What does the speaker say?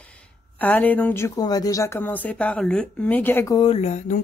Allez, donc du coup, on va déjà commencer par le méga goal. Donc